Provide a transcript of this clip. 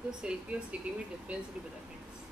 तो सिल्की और स्टिकी में डिफरेंस नहीं पता फ्रेंड्स।